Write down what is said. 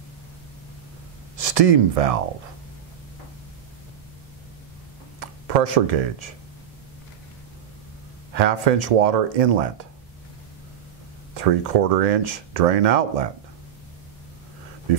Steam valve. Pressure gauge. Half-inch water inlet. 3/4 inch drain outlet.